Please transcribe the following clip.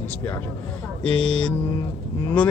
Dispiace. E non